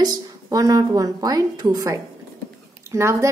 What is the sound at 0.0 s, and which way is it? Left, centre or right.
Speech, right.